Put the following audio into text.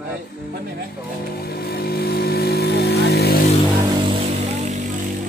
เพิ่นนี่ไหม